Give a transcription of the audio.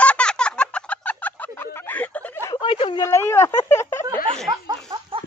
ꯑꯣꯏ ꯆꯣꯡꯖꯜꯂꯛꯏꯕ꯫